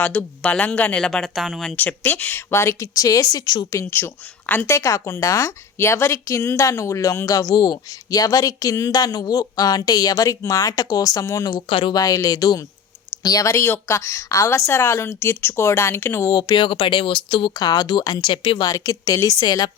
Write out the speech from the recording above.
బలంగా నిలబడతాను అని చెప్పి వారికి చేసి చూపించు. అంతేకాకుండా ఎవరి కింద నువ్వు లొంగవు, ఎవరి కింద నువ్వు అంటే ఎవరి మాట కోసము నువ్వు కరువాయలేదు, ఎవరి యొక్క అవసరాలను తీర్చుకోవడానికి నువ్వు ఉపయోగపడే వస్తువు కాదు అని చెప్పి వారికి తెలిసేలా.